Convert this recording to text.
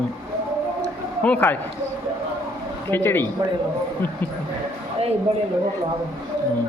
શું ખાય? ખીચડી. બળેલો, એ બળેલો રોટલો આવે.